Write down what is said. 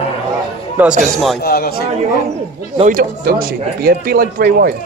No, it's good, it's mine. No, you don't shake the beer. Be like Bray Wyatt.